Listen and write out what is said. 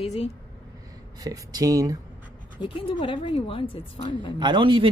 Easy. 15. He can do whatever he wants. It's fine by me. I don't even